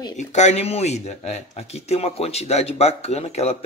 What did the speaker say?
E carne moída. É, aqui tem uma quantidade bacana que ela